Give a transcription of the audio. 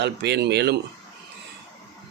Pan மேலும்.